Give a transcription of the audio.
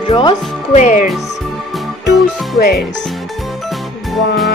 Draw squares. 2 squares. 1,